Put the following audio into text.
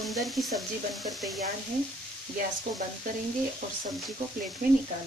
चुकंदर की सब्जी बनकर तैयार है। गैस को बंद करेंगे और सब्जी को प्लेट में निकाल।